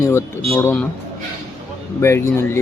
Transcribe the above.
ಇವತ್ತು ನೋಡೋಣ ಬ್ಯಾಡಗಿನಲ್ಲಿ.